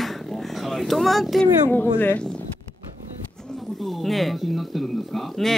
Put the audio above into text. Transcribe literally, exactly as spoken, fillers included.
止まってるよ、ここで。ねえ。ねえ。